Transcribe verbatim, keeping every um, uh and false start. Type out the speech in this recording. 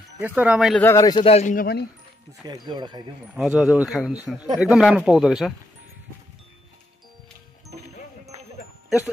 यस्तो रमाइलो जग्गा रहेछ दार्जिलिङमा पनि। एक दुईवटा खाइदिउँ। हजुर हजुर, खानुहोस्, एकदम राम्रो पाउँदो रहेछ। यस्तो।